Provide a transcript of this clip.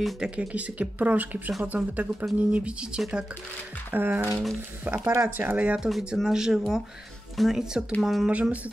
Takie jakieś takie prążki przechodzą, wy tego pewnie nie widzicie tak w aparacie, ale ja to widzę na żywo. No i co tu mamy? Możemy sobie